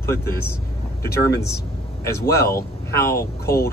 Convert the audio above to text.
Put this determines as well how cold.